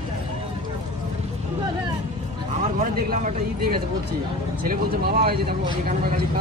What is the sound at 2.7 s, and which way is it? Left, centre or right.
Speech, right.